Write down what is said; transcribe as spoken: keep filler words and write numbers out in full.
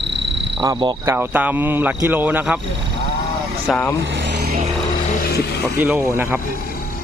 อ่าบอกกล่าวตามหลักกิโลนะครับ สามสิบกว่ากิโลนะครับ